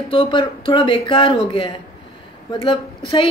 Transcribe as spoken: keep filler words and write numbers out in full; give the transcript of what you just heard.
तो पर थोड़ा बेकार हो गया है, मतलब सही।